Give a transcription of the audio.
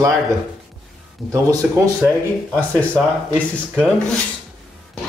Larga. Então você consegue acessar esses cantos.